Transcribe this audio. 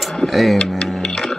Hey, man.